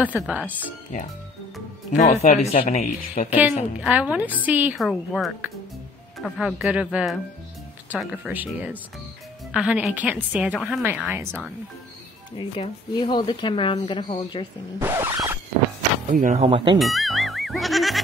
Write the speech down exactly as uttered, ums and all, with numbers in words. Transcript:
Both of us. Yeah. Not thirty-seven each, but thirty-seven. Can I want to see her work of how good of a photographer she is. Uh, honey, I can't see. I don't have my eyes on. There you go. You hold the camera. I'm gonna hold your thingy. Oh, you're gonna hold my thingy?